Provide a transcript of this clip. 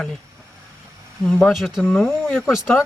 Бачите, ну, якось так.